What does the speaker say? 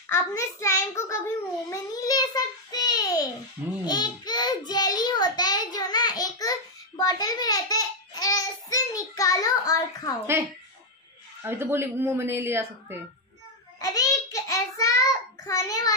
आपने स्लाइम को कभी मुंह में नहीं ले सकते। एक जेली होता है जो ना एक बॉटल में रहता है, ऐसे निकालो और खाओ। है? अभी तो बोली मुंह में नहीं ले जा सकते। अरे एक ऐसा खाने वाला।